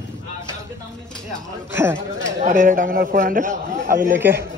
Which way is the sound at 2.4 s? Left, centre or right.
Right.